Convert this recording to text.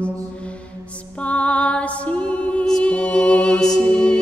Спаси. Спаси.